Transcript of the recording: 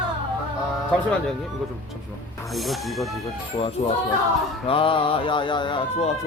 잠시만요, 형님. 이거 좀 잠시만. 아, 이거지, 이거지, 이거지. 좋아, 좋아, 좋아. 아, 야, 야, 야, 좋아, 좋아.